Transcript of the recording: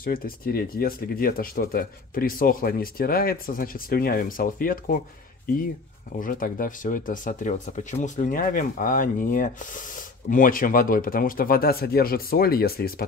Все это стереть. Если где-то что-то присохло, не стирается, значит, слюнявим салфетку, и уже тогда все это сотрется. Почему слюнявим, а не мочим водой? Потому что вода содержит соль, если из-под